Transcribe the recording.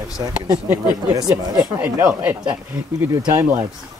Seconds and you wouldn't miss much. I know it. You could do a time lapse.